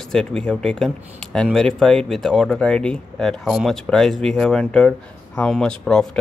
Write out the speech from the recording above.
That we have taken and verified with the order ID at how much price we have entered, how much profit.